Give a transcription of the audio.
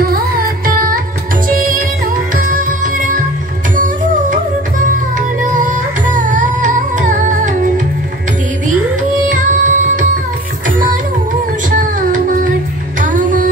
জীর্ণ করা মধুর কলতান। দেবী আমার, মানুষ আমার, আমার।